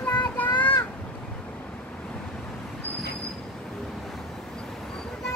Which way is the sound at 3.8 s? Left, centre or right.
Centre.